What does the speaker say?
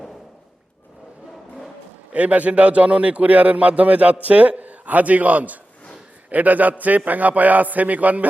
এই মেশিনটাও জননী কুরিয়ারের মাধ্যমে যাচ্ছে হাজীগঞ্জ। এটা যাচ্ছে প্যাঙাপায়া সেমি।